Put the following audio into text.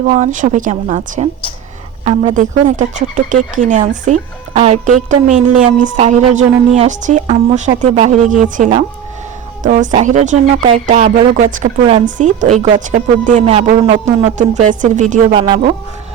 Everyone, সবাই কেমন আছেন? আমরা দেখুন একটা ছোট্ট কেক কিনে আনছি। আর কেকটা মেইনলি আমি সাহিরার জন্য নিয়ে আসছি। আম্মুর সাথে বাইরে গিয়েছিলাম, তো সাহিরার জন্য কয়েকটা আবারও গজ কাপড় আনছি। তো এই গজ কাপড় দিয়ে আমি আবারও নতুন নতুন ড্রেসের ভিডিও বানাবো।